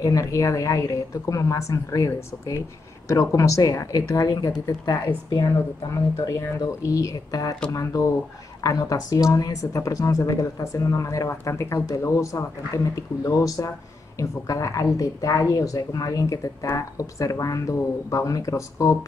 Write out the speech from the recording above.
Energía de aire, esto es como más en redes, ¿ok? Pero como sea, esto es alguien que a ti te está espiando, te está monitoreando y está tomando anotaciones. Esta persona se ve que lo está haciendo de una manera bastante cautelosa, bastante meticulosa, enfocada al detalle, o sea, como alguien que te está observando bajo un microscopio.